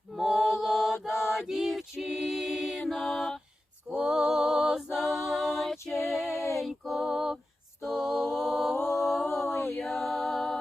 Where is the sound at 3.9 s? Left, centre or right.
Centre.